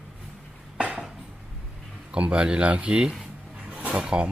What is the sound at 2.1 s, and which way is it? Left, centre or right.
Speech, right.